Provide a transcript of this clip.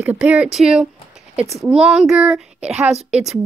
Compare it to. It's longer, it's